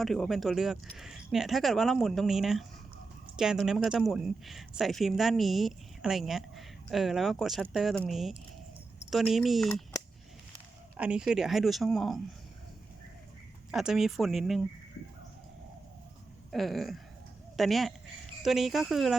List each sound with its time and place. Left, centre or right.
0.0 s speech: centre
10.9 s speech: centre
13.7 s speech: centre
16.5 s speech: centre